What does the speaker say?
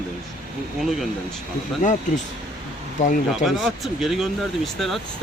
Demiş. Onu göndermiş bana. Ne yaptınız banyo Ya ben batarız? attım, geri gönderdim. İster at ister.